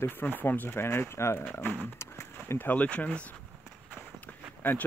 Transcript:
Different forms of energy, intelligence, and